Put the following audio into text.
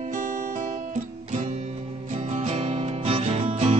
(no speech)